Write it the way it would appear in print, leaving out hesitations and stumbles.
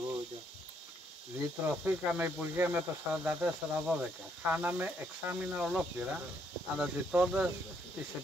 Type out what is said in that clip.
Λυτρωθήκαμε, Υπουργέ, με το 44-12. Χάναμε εξάμηνα ολόκληρα αναζητώντας τις